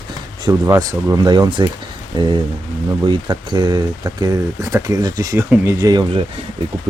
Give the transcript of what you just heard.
wśród Was oglądających, no bo i takie rzeczy się u mnie dzieją, że kupuję.